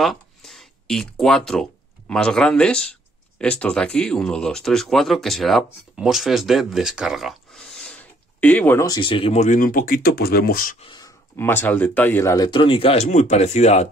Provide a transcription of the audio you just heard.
Y cuatro más grandes, estos de aquí, 1, 2, 3, 4, que será MOSFETs de descarga. Y bueno, si seguimos viendo un poquito, pues vemos más al detalle la electrónica. Es muy parecida a